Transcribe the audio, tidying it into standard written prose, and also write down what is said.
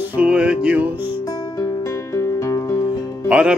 Sueños para.